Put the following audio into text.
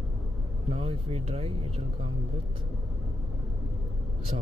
Now if we drive, it will come with sound.